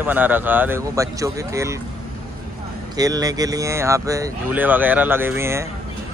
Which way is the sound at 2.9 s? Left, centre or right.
Centre.